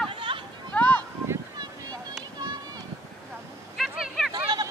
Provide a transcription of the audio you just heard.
Here, T, here, T.